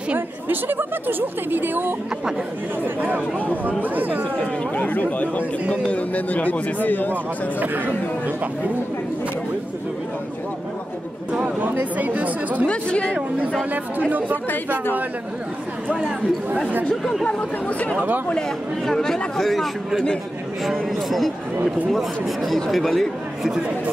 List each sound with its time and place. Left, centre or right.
0.5 s speech: right
4.7 s speech: left
7.6 s speech: right
11.3 s speech: right
12.6 s speech: left
16.9 s speech: centre
17.6 s speech: left
17.9 s speech: right
18.9 s speech: centre